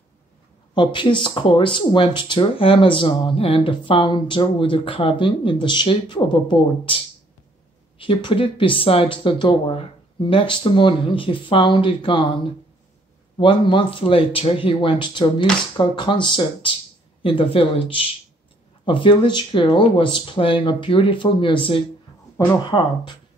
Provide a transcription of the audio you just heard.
A Peace Corps went to Amazon and found a wood carving in the shape of a boat. He put it beside the door. Next morning he found it gone. One month later he went to a musical concert in the village. A village girl was playing a beautiful music on a harp.